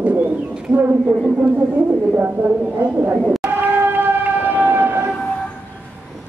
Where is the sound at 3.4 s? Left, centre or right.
Right.